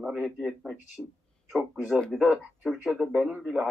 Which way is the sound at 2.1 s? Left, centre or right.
Centre.